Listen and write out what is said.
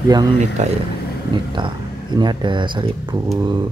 Yang Nita ya, Nita ini ada 1000.